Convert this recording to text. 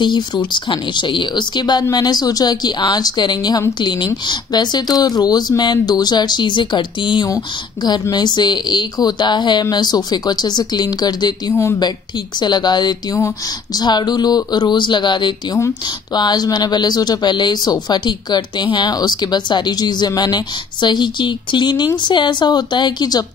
ही fruits खाने चाहिए। उसके बाद मैंने सोचा कि आज करेंगे हम क्लीनिंग। वैसे तो रोज़ मैं 2-4 चीज़ें करती ही हूँ घर में से। एक होता है मैं सोफ़े को अच्छे से क्लीन कर देती हूँ, बेड ठीक से लगा देती हूँ, झाड़ू रोज़ लगा देती हूँ। तो आज मैंने पहले सोचा पहले सोफ़ा ठीक करते हैं, उसके बाद सारी चीज़ें मैंने सही की। क्लीनिंग से ऐसा होता है कि जब